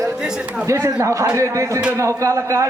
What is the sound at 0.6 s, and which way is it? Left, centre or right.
Speech, right.